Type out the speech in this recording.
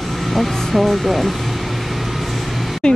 Looks so good.